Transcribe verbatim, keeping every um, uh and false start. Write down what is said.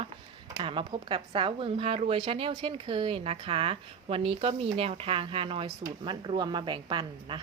อ่ามาพบกับสาวเวิงพารวย Channel เช่นเคยนะคะ วันนี้ก็มีแนวทางฮานอยสูตรมัดรวมมาแบ่งปันนะคะ